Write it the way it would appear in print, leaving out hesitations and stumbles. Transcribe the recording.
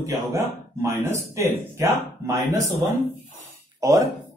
क्या होगा? -10। क्या? -1 और।